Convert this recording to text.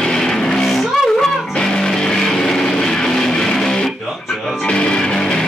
So what? Don't judge.